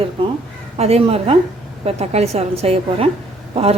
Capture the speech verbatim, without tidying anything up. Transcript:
இருக்கும். அதே மாதிரி தான் இப்போ தக்காளி சாதம் செய்ய போகிறேன். பாருங்கள்.